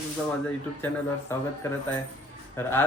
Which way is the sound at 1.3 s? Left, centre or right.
Centre.